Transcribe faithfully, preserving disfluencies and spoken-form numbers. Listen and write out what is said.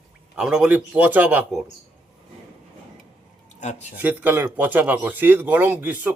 আমরা বলি পচা বাকর। আচ্ছা। শীতকালের পচা বাকর, শীত গরম গ্রীষ্ম।